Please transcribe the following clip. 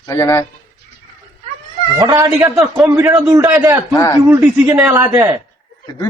নাই না। Voter ID card তোর কম্পিউটারত উল্টাই দে, তুই কি উল্টিছি কেনে এলা দে? দুই।